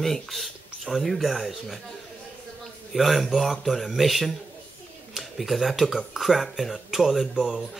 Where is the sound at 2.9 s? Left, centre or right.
Centre.